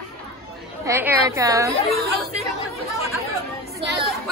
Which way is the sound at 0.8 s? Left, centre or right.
Centre.